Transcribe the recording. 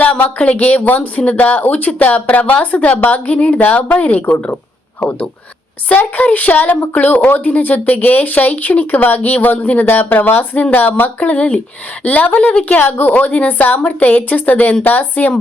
ಮಕ್ಕಳಿಗೆ ಒಂದು ದಿನದ ಉಚಿತ ಪ್ರವಾಸದ ಭಾಗ್ಯ ನೀಡಿದ ಬೈರೇಗೌಡರು. ಹೌದು, ಸರ್ಕಾರಿ ಶಾಲಾ ಮಕ್ಕಳು ಓದಿನ ಜೊತೆಗೆ ಶೈಕ್ಷಣಿಕವಾಗಿ ಒಂದು ದಿನದ ಪ್ರವಾಸದಿಂದ ಮಕ್ಕಳಲ್ಲಿ ಲವಲವಿಕೆ ಹಾಗೂ ಓದಿನ ಸಾಮರ್ಥ್ಯ ಹೆಚ್ಚಿಸುತ್ತದೆ ಅಂತ ಸಿಎಂ.